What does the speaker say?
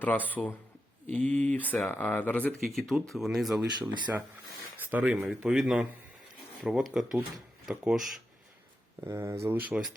Трасу і все. А розетки, які тут, вони залишилися старими. Відповідно, проводка тут також залишилась.